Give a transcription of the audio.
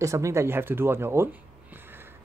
It's something that you have to do on your own.